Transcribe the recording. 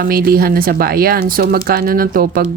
Pamilihan na sa bayan. So magkano na to pag